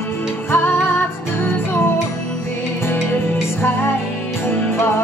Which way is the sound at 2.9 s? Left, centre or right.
Left.